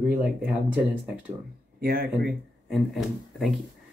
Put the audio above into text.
Like they have tenants next to them. Yeah, I agree. And thank you.